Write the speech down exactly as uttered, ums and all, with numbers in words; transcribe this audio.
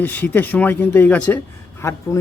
শীতের সময় কিন্তু এই গাছে হাট।